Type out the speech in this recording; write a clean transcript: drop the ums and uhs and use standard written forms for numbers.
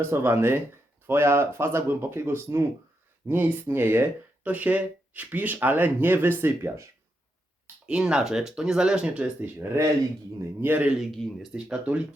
Zestresowany, twoja faza głębokiego snu nie istnieje, to się śpisz, ale nie wysypiasz. Inna rzecz, to niezależnie czy jesteś religijny, niereligijny, jesteś katolikiem,